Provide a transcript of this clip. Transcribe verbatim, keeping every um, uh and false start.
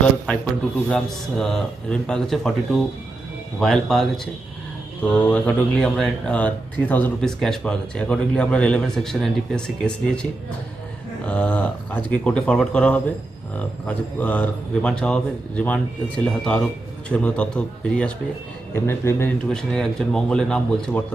Five point two two grams heroin পাওয়া গেছে, forty two ভায়াল পাওয়া গেছে। তো অ্যাকর্ডিংলি আমরা three thousand rupees cash পাওয়া গেছে। অ্যাকর্ডিংলি আমরা রেলেভেন্ট সেকশন এনডিপিএসসি কেস নিয়েছি। আহ, আজকে কোর্টে ফরওয়ার্ড করা হবে, আহ, আজ আর রিমান্ড চাওয়া হবে। রিমান্ড ছেলে হয়তো আরও কিছু এর মধ্যে তথ্য বেরিয়ে আসবে। এমনি প্রিলিমিনারি ইন্টারোগেশনে একজন মঙ্গলের নাম বলছে বর্তমান।